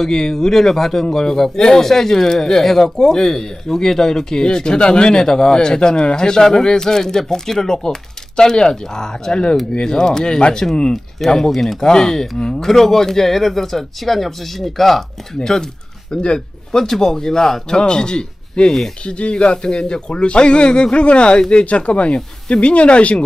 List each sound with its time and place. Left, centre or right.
0.0 s speech: centre
12.6 s speech: centre; by 16.3 s left
16.3 s speech: centre; by 23.2 s left